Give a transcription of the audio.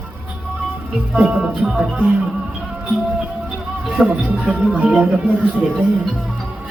แต่กระหม่อมฉันขวัญแก้ว กระหม่อมฉันทนไม่ไหวแล้วนะพี่ค่ะเสด็จแม่